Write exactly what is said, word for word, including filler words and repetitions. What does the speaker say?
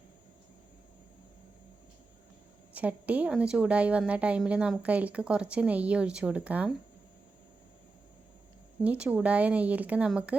ചട്ടി ഒന്ന് ചൂടായി വന്ന ടൈമിൽ നമുക്ക് അതിലേക്ക് കുറച്ച് നെയ്യ് ഒഴിച്ചു കൊടുക്കാം. ഇനി ചൂടായ നെയ്യിലേക്ക് നമുക്ക്